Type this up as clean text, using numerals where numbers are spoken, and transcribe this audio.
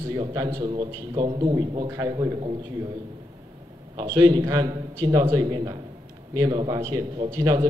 只有单纯我提供录影或开会的工具而已。好，所以你看进到这里面来，你有没有发现我进到这？